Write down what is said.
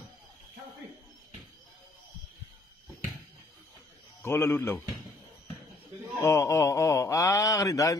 Goal a lut lo. Oh, ah, rin dai.